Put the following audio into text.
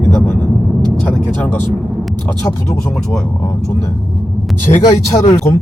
입니다만은 차는 괜찮은 것 같습니다. 아, 차 부드럽고 정말 좋아요. 아, 좋네. 제가 이 차를